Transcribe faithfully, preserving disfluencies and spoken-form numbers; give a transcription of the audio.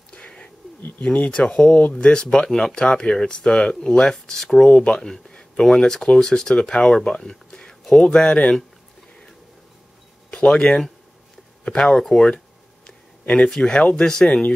You need to hold this button up top here. It's the left scroll button, the one that's closest to the power button. Hold that in, plug in the power cord, and if you held this in, you